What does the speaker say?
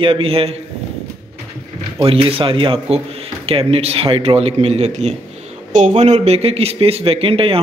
भी है और ये सारी आपको कैबिनेट्स हाइड्रोलिक मिल जाती हैं। ओवन और बेकर की स्पेस वैकेंट है। यहाँ।